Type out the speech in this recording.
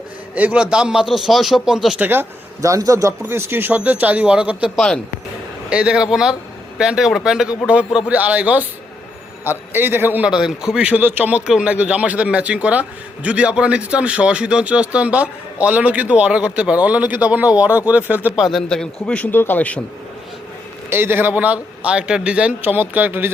এগুলোর দাম মাত্র 650 টাকা। জানি তো ঝটপট স্ক্রিনশট দিয়ে চাইলে অর্ডার করতে পারেন। এই দেখেন আপনার প্যান্টের কাপড়, প্যান্টের কাপড় হবে পুরোপুরি 2.5 গজ। আর এই দেখেন উন্নাটা দেখেন, খুবই সুন্দর চমৎকার উন্না, একদম জামার সাথে ম্যাচিং করা। যদি আপনারা নিতে চান সরাসরি অঞ্চলস্থান বা অনলাইনেও কিন্তু অর্ডার করতে পারেন। অনলাইনেও কিন্তু আপনারা অর্ডার করে ফেলতে পারেন। দেখেন খুবই সুন্দর কালেকশন। এই দেখেন আপনার আরেকটা ডিজাইন, চমৎকার একটা ডিজাইন।